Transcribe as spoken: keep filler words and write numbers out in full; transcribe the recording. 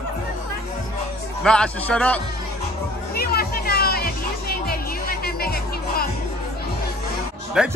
No, I should shut up. He wants to know if you think that you and him make a cute couple. They.